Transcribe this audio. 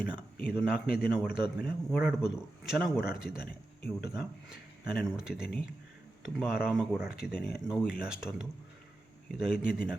ಇದು ನಾಲ್ಕನೇ ದಿನ ಹೊಡೆದಾದ್ಮೇಲೆ ಓಡಾಡ್ಬೋದು, ಚೆನ್ನಾಗಿ ಓಡಾಡ್ತಿದ್ದಾನೆ ಈ ಹುಡುಗ. ನಾನೇ ನೋಡ್ತಿದ್ದೀನಿ, ತುಂಬ ಆರಾಮಾಗಿ ಓಡಾಡ್ತಿದ್ದಾನೆ, ನೋವಿಲ್ಲ ಅಷ್ಟೊಂದು. ಇದು ಐದನೇ ದಿನ.